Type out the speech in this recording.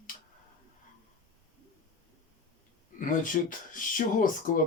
Значить, з чого складається?